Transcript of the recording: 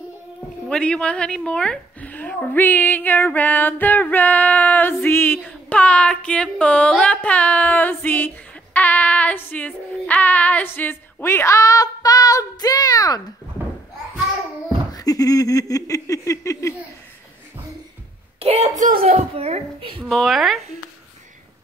What do you want, honey? More? Ring around the rosy, pocket full of posy. Ashes, ashes, we all fall down. Cancel's over. More?